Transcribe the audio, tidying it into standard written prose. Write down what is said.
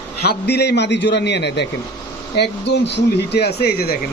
হাত দিলেই মাদি জোড়া নিয়ে নেয়। দেখেন একদম ফুল হিটে আছে, এই যে দেখেন।